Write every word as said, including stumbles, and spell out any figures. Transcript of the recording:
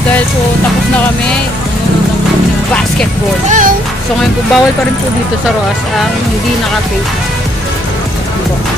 Dahil po tapos na kami, nanonood lang po kami ng basketball. So ngayon po, bawal pa rin po dito sa Roxas ang hindi naka-face mask. Diba?